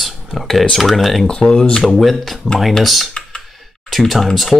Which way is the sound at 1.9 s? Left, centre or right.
Centre.